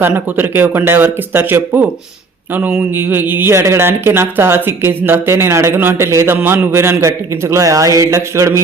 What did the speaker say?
కన్న కూతురికి ఇవ్వకుండా ఎవరికి ఇస్తారు చెప్పు. నువ్వు ఇవి అడగడానికి నాకు చాలా సిగ్గేసింది అత్తయ్య, నేను అడగను అంటే, లేదమ్మా నువ్వే నన్ను గట్టించగలవు, ఆ 7 లక్షలు కూడా మీ